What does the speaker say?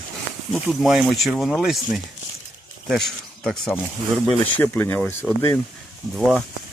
Ну, тут маємо червонолисний, теж так само зробили щеплення, ось один, два.